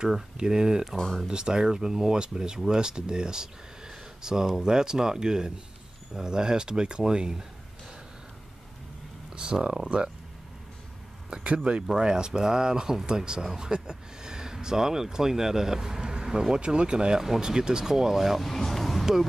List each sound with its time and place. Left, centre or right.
0.4 s speech: centre
0.9 s speech: centre
1.2 s speech: centre
9.3 s speech: right
11.4 s speech: right; by 18.4 s centre
18.4 s vehicle: centre